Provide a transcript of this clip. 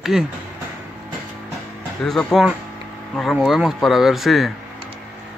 Aquí ese tapón lo removemos para ver si.